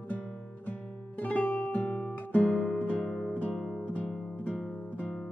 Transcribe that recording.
(no speech)